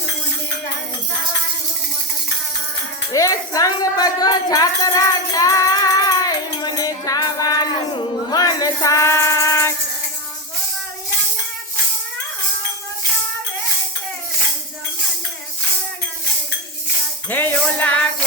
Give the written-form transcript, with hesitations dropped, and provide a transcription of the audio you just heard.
એ સંગ બધો જાત્રા જાય, મને જવાનું મન થાય. હે ઓલા.